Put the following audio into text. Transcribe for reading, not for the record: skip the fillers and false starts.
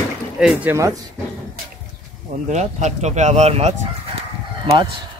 এই যে মাছ বন্ধুরা, থার্ড টপে আবার মাছ মাছ।